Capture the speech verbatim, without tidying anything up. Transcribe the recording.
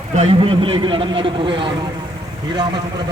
വൈഭവത്തിലേക്ക് നടന്നെടുക്കുകയാണ്. Sri Ramachandra.